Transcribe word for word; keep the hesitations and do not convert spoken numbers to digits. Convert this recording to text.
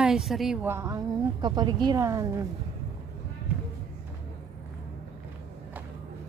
Ay, sariwa ang kapaligiran.